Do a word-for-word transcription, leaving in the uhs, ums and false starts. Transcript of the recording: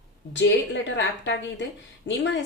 J letter apt ಆಗಿ ಇದೆ. ನಿಮ್ಮ.